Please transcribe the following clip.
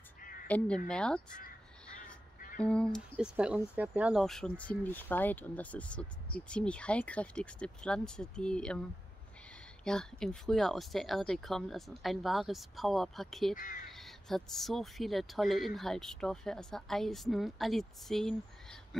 Ende März ist bei uns der Bärlauch schon ziemlich weit und das ist so die ziemlich heilkräftigste Pflanze, die im Frühjahr aus der Erde kommt. Also ein wahres Powerpaket. Es hat so viele tolle Inhaltsstoffe, also Eisen, Allicin.